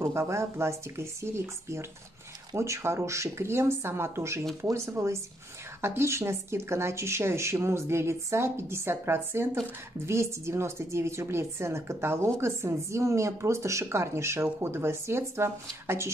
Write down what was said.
Круговая пластика из серии «Эксперт». Очень хороший крем, сама тоже им пользовалась. Отличная скидка на очищающий мусс для лица 50%, 299 рублей в ценах каталога с энзимами. Просто шикарнейшее уходовое средство.